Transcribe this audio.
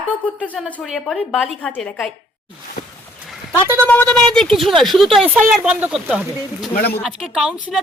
ব্যাপক উত্তেজনা ছড়িয়ে পড়ে বালিঘাট এলাকায়। তাতে তো মমতা ব্যানার্জির কিছু নয়, শুধু তো এসআইআর বন্ধ করতে হবে। আজকে কাউন্সিলর।